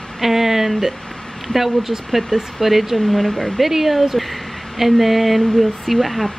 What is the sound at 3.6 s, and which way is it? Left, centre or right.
Speech, centre.